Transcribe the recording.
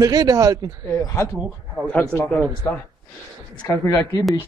Eine Rede halten. Handtuch, alles klar, Handtuch ist da. Das kann ich mir gleich geben. Ich